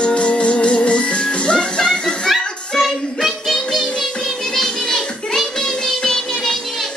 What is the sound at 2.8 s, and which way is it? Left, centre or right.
Music, centre.